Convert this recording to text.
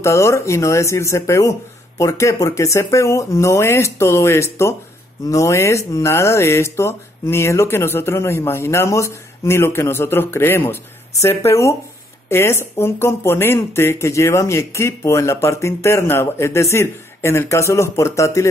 Computador y no decir CPU. ¿Por qué? Porque CPU no es todo esto, no es nada de esto, ni es lo que nosotros nos imaginamos, ni lo que nosotros creemos. CPU es un componente que lleva mi equipo en la parte interna, es decir, en el caso de los portátiles.